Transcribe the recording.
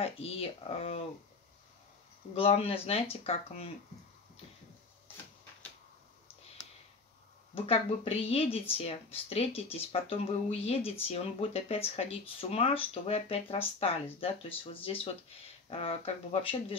И главное, знаете, как вы как бы приедете, встретитесь, потом вы уедете, и он будет опять сходить с ума, что вы опять расстались, да, то есть вот здесь вот как бы вообще